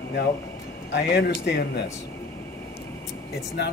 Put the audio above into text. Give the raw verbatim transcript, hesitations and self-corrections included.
Now, I understand this. It's not.